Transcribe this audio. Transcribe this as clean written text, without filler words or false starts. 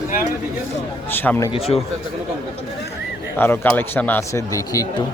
সামনে কিছু আরো কালেকশন আছে, দেখি একটু।